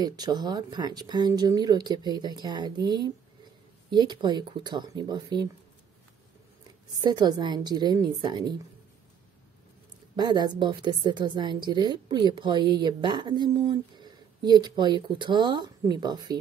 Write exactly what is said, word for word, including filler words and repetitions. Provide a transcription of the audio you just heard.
چهار، پنج. پنجمی رو که پیدا کردیم یک پای کوتاه میبافیم، سه تا زنجیره می‌زنیم. بعد از بافت سه تا زنجیره روی پایه بعدمون یک پای کوتاه میبافیم.